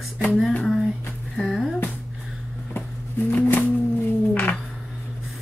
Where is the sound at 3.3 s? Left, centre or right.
Left.